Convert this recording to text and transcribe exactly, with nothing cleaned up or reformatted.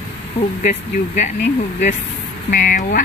Hughes juga nih, Hughes mewah.